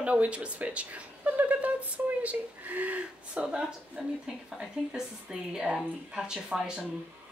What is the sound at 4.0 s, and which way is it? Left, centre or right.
Speech, centre.